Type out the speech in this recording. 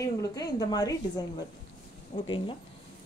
உங்களுக்கு இந்த மாதிரி டிசைன் வருது. ஓகேங்களா?